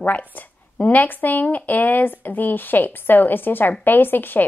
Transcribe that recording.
Right. Next thing is the shape. So it's just our basic shape.